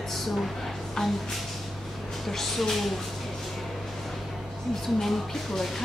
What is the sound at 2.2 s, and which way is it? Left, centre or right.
Speech, centre.